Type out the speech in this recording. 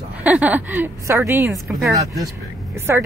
Sardines compared. They're not this big.